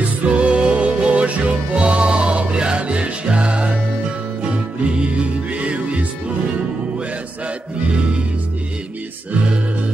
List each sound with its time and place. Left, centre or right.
0.2 s music: right